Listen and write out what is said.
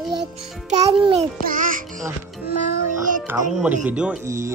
Lihat planet, Pak. Mau lihat. Kamu mau di videoin.